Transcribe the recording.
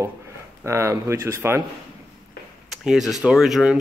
which was fun. Here's the storage room.